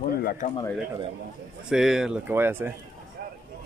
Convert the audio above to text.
Pone la cámara y deja de hablar. Sí, es lo que voy a hacer.